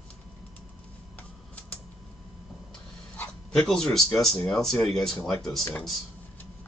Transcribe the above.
Pickles are disgusting. I don't see how you guys can like those things.